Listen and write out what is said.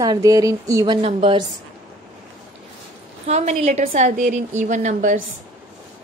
Are there in even numbers? How many letters are there in even numbers?